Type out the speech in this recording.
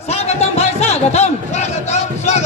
स्वागतम भाई, स्वागतम।